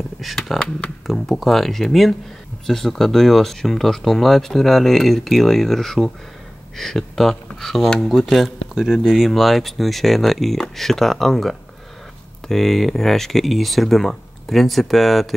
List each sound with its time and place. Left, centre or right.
0.2 s speech: centre
0.6 s speech: centre
1.0 s speech: centre
8.7 s speech: centre